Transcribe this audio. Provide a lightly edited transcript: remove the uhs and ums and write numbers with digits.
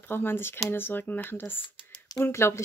Braucht man sich keine Sorgen machen, dass unglaublich